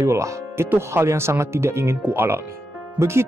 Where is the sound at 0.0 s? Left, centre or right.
Right.